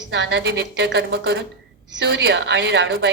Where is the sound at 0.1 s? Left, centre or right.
Right.